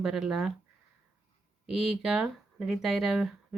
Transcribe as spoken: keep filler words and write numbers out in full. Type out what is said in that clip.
ಬರಲ್ಲ. ಈಗ ನಡೀತಾ ಇರೋ.